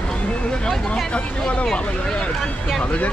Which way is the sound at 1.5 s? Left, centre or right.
Left.